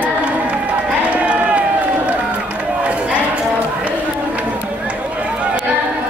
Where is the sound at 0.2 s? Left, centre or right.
Right.